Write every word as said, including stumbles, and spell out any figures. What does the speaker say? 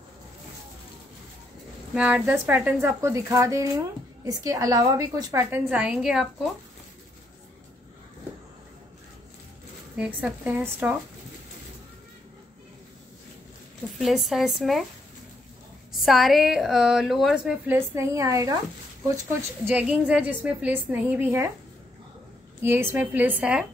मैं आठ दस पैटर्न्स आपको दिखा दे रही हूँ, इसके अलावा भी कुछ पैटर्न्स आएंगे आपको। देख सकते हैं स्टॉक। तो फ्लिस है इसमें, सारे लोअर्स में फ्लिस नहीं आएगा, कुछ कुछ जेगिंग्स है जिसमें फ्लिस नहीं भी है। ये इसमें फ्लिस है।